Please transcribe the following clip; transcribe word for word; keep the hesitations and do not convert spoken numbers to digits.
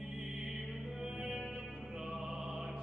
Himlen.